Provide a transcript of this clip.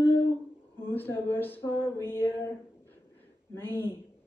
Who's the worse for wear? Me.